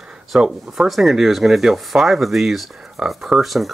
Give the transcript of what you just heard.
So first thing I'm going to do is going to deal 5 of these person.